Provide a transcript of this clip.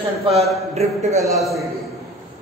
For drift velocity.